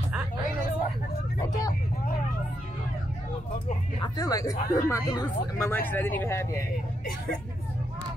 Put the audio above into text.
I feel like I'm about to lose my lunch that I didn't even have yet.